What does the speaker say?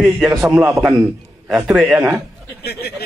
Bieit ïa ka samla ba kan treh ïa nga.